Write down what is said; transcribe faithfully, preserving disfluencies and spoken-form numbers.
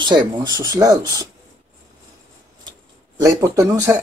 Conocemos sus lados. La hipotenusa.